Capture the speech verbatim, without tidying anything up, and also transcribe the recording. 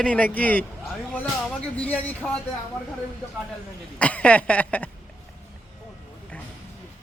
নাকি? আমি বললাম আমাকে বিরিয়ানি খাওয়াতে, আমার ঘরে উল্টো কাঁঠাল ভেঙে দিল।